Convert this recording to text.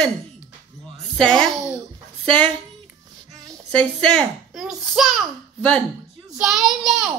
Se. Se. Say se. Seven. Seven.